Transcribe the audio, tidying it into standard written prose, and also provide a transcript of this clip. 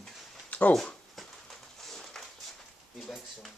Oh. Be back soon.